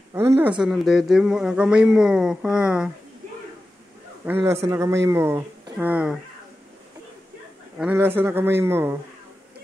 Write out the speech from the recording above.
Anong lasa ng dede mo? Ang kamay mo, ha? Anong lasa ng kamay mo? Ha? Anong lasa ng kamay mo?